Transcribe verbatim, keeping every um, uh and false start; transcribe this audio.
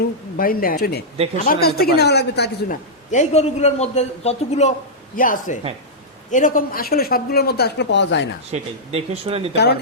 ভাই নেয় শুনে আমার কাছ থেকে নেওয়া লাগবে তা কিছু না। এই গরুগুলোর মধ্যে যতগুলো ইয়ে আছে, হ্যাঁ, এরকম আসলে সবগুলোর মধ্যে আসলে পাওয়া যায় না। সেটাই দেখে শুনে নিতে কারণ।